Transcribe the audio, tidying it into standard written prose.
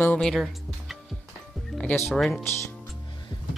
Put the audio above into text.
Millimeter, I guess, wrench.